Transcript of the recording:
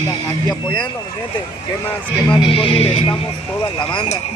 Aquí apoyando, mi gente. ¿Qué más? ¿Qué más les puedo decir? Estamos toda la banda.